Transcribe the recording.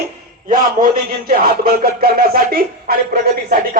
या मोदीजींचे हात बळकट करण्यासाठी आणि प्रगतीसाठी.